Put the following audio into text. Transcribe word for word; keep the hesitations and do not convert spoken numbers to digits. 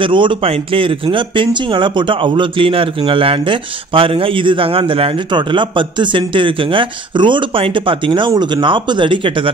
Road பாயிண்ட்லேயே இருக்குங்க. பெஞ்சிங்கெல்லாம் போட்டு அவ்வளோ க்ளீனாக இருக்குங்க லேண்டு. பாருங்க, இதுதாங்க அந்த லேண்டு. டோட்டலாக பத்து சென்ட் இருக்குங்க. ரோடு பாயிண்ட் பார்த்தீங்கன்னா உங்களுக்கு நாற்பது அடி கிட்டத்தட்ட.